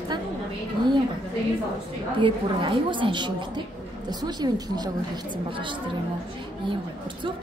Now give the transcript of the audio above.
Ийм гоё. Тэгээд бүр аюу сайн шингэдэг. За, сүүлийн үеийн технологиор хийгдсэн боловч тэр юм уу? Ийм гоё. Бүр зөв.